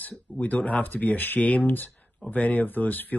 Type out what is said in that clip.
We don't have to be ashamed of any of those feelings.